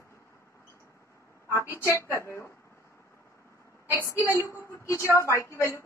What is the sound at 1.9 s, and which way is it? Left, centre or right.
Speech, left.